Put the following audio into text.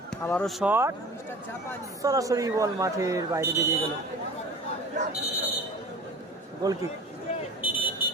আবারও শট, সরাসরি বল মাঠের বাইরে বেরিয়ে গেল, গোলকিক।